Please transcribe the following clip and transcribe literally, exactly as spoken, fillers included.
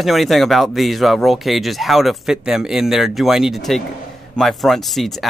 Know anything about these uh, roll cages, how to fit them in there? Do I need to take my front seats